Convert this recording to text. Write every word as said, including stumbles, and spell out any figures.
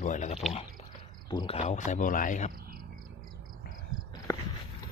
ร้อยแล้วครับผม ปูนขาวใส่บัวไหลครับ